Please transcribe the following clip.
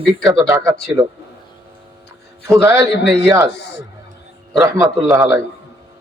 বিখ্যাত ডাকাত ছিল ফুজাইল ইবনে ইয়াজ রহমাতুল্লাহ আলাইহি।